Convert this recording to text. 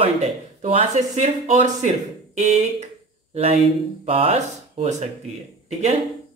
Point है, तो वहां से सिर्फ और सिर्फ एक लाइन पास हो सकती है, ठीक है।